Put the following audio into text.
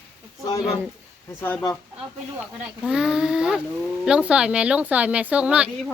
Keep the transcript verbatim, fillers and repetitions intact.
ซอยบ่ให้ซอยบ่ เอาไปลวกก็ได้ ป้าดลงซอยแม่ลงซอยแม่ส่งหน่อย ดี.